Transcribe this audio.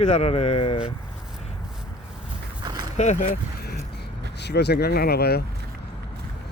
잘하네. 시골 생각나나 봐요.